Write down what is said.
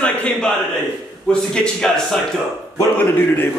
I came by today was to get you guys psyched up. What I'm gonna do today, bro.